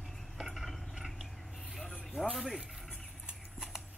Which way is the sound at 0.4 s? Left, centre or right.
Centre.